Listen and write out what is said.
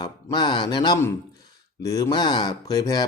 มาแนะนำ หรือมาเผยแพร่